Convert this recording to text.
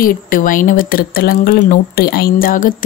8 வைணவ திருத்தலங்களுள் 105ஆக.